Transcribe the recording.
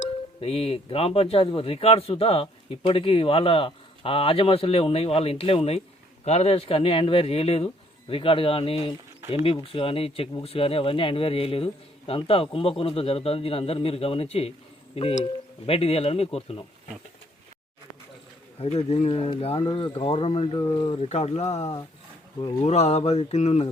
ఈ గ్రామ పంచాయతీ రికార్డ్స్ సుధా ఇప్పటికీ వాళ్ళ ఆజమాసులే ఉన్నాయి, వాళ్ళ ఇంట్లో ఉన్నాయి. కార్యదర్శికి అన్నీ హ్యాండ్ ఓవర్ చేయలేదు. రికార్డు కానీ, ఎంబీ బుక్స్ కానీ, చెక్ బుక్స్ కానీ అవన్నీ హ్యాండ్ ఓవర్ చేయలేదు. అంతా కుంభకోణంతో జరుగుతుంది. దీని అందరూ మీరు గమనించి దీన్ని బయటికి తీయాలని మేము కోరుతున్నాం. అయితే దీని ల్యాండ్ గవర్నమెంట్ రికార్డుల ఊరు ఆబాది కింద ఉన్నది.